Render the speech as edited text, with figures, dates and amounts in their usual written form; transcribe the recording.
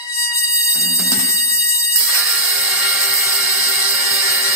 (no speech)